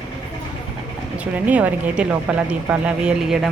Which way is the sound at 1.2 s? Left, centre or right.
Centre.